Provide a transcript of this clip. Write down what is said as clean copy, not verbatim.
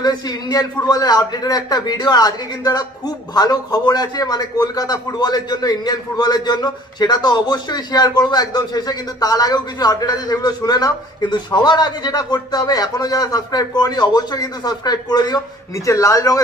Indian ফুটবলের আপডেটের একটা ভিডিও। আর আজকে কিন্তু একটা খুব ভালো খবর আছে, মানে কলকাতা ফুটবলের জন্য, ইন্ডিয়ান ফুটবলের জন্য, সেটা তো অবশ্যই শেয়ার করবো একদম শেষে। কিন্তু তার আগেও কিছু আপডেট আছে, সেগুলো শুনে নাও। কিন্তু সবার আগে যেটা করতে হবে, এখনো যারা সাবস্ক্রাইব করনি অবশ্যই কিন্তু সাবস্ক্রাইব করে দিও, নিচে লাল রঙের।